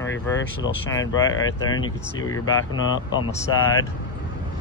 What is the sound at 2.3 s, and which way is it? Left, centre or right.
Speech, left.